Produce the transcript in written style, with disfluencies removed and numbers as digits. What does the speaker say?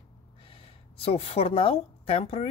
So for now, temporary.